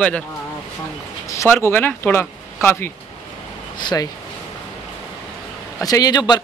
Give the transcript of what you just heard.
इधर फ़र्क होगा ना थोड़ा, काफ़ी सही। अच्छा ये जो।